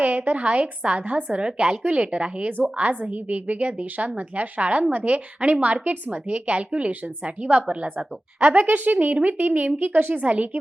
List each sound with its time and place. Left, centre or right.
0.0 s a woman's voice: right
9.7 s a woman's voice: right
10.2 s a woman's voice: right